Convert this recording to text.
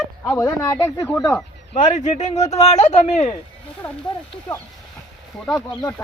આ બધા નાટક છે ખોટો. મારી ચીટિંગ ગોતવા આડો તમે. અંદર હશે ચો. ખોટા કોમનો.